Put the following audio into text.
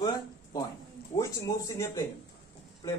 A point which moves in a plane.